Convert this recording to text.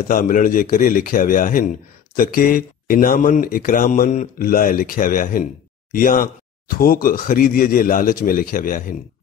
ملڻ جي ڪري لکيا ويا آهن ته ڪي انعامن اڪرامن لاء لکيا ويا آهن يا ٿوڪ خريديء جي لالچ ۾ لکيا ويا آهن.